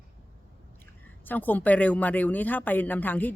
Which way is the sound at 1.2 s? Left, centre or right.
Centre.